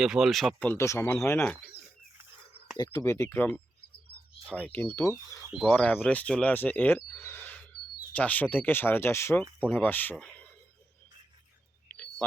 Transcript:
ফল সব ফল তো সমান হয় না, একটু ব্যতিক্রম হয়, কিন্তু গড় অ্যাভারেজ চলে আসে এর 400 থেকে 450, 475।